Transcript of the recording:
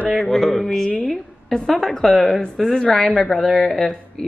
Roomie. It's not that close. This is Ryan, my brother, if you